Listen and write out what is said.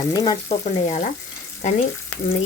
అన్నీ మర్చిపోకుండా వేయాలా. కానీ.